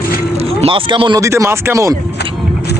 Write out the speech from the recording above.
মাছ কেমন নদীতে? মাছ কেমন?